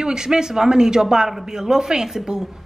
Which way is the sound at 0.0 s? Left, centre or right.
Right.